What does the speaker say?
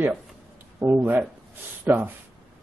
All that stuff.